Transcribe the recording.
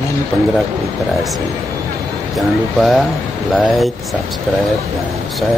Penggerak literasi. Jangan lupa like, subscribe, dan share.